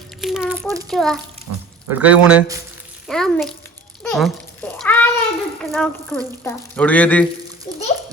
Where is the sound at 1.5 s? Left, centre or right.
Right.